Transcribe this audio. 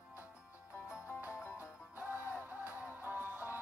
(no speech)